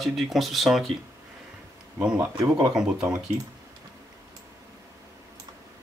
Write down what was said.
De construção aqui. Vamos lá. Eu vou colocar um botão aqui.